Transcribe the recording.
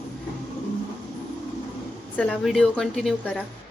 चला, video continue करा.